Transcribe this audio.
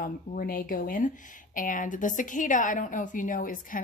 Renee Goin. And the cicada, I don't know if you know, is kind